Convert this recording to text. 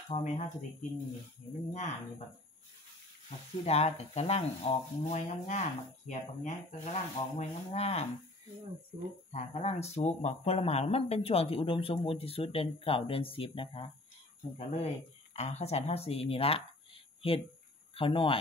พ่อแม่เฮาสิได้กินนี่ ให้มันงามนี่ บักสีดาก็กำลังออกหน่วยงามๆ บักเขียบบักหยังก็กำลังออกหน่วยงามๆ กำลังสุก ค่ะ กำลังสุก บักผลไม้มันเป็นช่วงที่อุดมสมบูรณ์ที่สุด เดือน 9 เดือน 10 นะคะ มันก็เลย คันซั้นเฮาสินี่ละ เฮ็ดข้าวน้อย